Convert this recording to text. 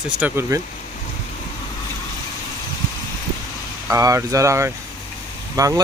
চেষ্টা করবেন। আর যারা বাংলা